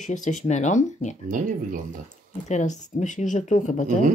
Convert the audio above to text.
Jesteś melon? Nie. No nie wygląda. I teraz myślisz, że tu chyba, tak?